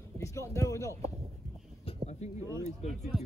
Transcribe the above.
He's got no one up. I think we always go 2-2.